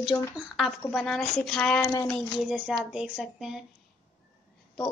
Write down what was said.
जो आपको बनाना सिखाया है मैंने, ये जैसे आप देख सकते हैं। तो।